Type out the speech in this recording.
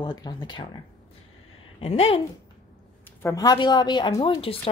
Lug it on the counter. And then from Hobby Lobby, I'm going to start.